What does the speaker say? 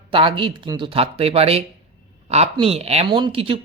তাগিদ কিন্তু থাকতে পারে। আপনি এমন কিছু